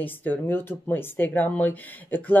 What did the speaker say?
istiyorum. YouTube mu, Instagram mı,